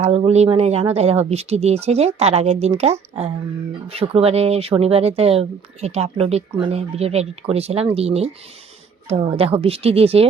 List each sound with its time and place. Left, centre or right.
0.0 s speech: right